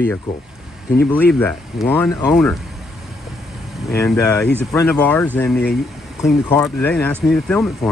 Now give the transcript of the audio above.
Vehicle. Can you believe that? One owner. And he's a friend of ours, and he cleaned the car up today and asked me to film it for him.